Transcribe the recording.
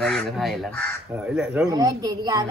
இல்லை சொல்றேன். தெரியாத.